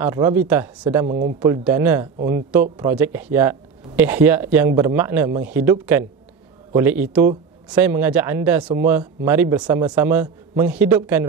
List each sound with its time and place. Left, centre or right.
0.0 s speech: centre